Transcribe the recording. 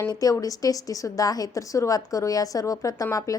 आणि तेवढीच टेस्टीसुद्धा आहे. तर सुरुवात करूया. सर्वप्रथम आपल्या